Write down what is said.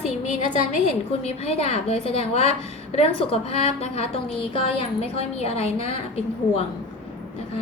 ศีมีนอาจารย์ไม่เห็นคุณมีไพ่ดาบเลยแสดงว่าเรื่องสุขภาพนะคะ ตรงนี้ก็ยังไม่ค่อยมีอะไรน่าเป็นห่วง นะคะ